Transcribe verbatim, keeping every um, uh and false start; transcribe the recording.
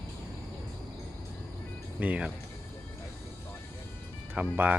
นี่ครับ ทำบาง